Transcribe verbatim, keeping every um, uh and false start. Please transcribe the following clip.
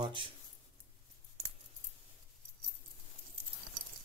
Watch.